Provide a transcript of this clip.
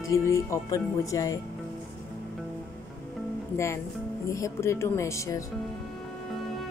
Delivery open हो जाए। Then ये है पोटैटो मैशर।